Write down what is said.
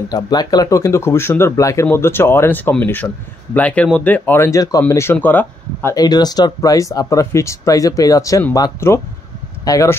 Black কালারটাও কিন্তু খুবই সুন্দর। ব্ল্যাকের মধ্যে হচ্ছে অরেঞ্জ কম্বিনেশন, ব্ল্যাকের মধ্যে অরেঞ্জের কম্বিনেশন করা। আর এই ড্রেসটার প্রাইস আপনারা ফিক্সড প্রাইসে পেয়ে যাচ্ছেন মাত্র 1100।